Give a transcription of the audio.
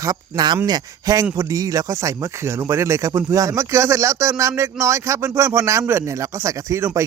ครับน้ำเนี่ยแห้งพอดีแล้วก็ใส่มะเขือลงไปได้เลยครับเพื่อนๆใส่มะเขือเสร็จแล้วเติมน้ำเล็กน้อยครับเพื่อนๆพอน้ำเดือดเนี่ยเราก็ใส่กะทิลงไป